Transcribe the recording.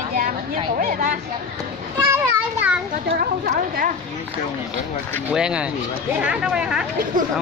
Già mình nhiêu tuổi rồi ta? Cho nó không sợ kìa. Quen rồi. Vậy hả? Nó quen hả?